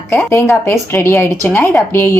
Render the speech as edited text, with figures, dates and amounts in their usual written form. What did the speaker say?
தேங்காய் paste ready ஆயிடுச்சுங்க. இது அப்படியே.